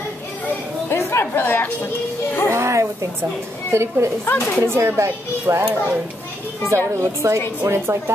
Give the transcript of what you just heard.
It's my brother, actually. I would think so. Did he put his hair back flat, or is that what it looks like when it's like that?